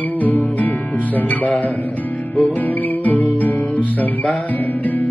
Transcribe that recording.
Samba, oh, samba.